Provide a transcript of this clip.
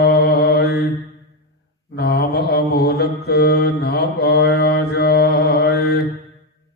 نام امولک نہ پایا جائے۔